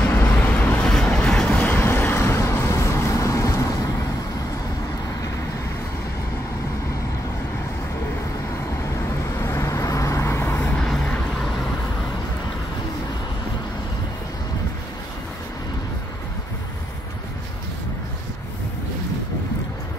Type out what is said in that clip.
(no speech)